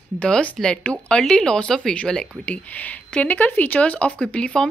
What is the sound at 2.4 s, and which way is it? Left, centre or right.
A woman's voice, left.